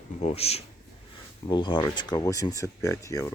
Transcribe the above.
Bosch. Болгарочка 85 євро.